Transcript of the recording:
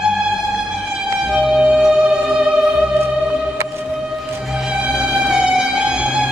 (no speech)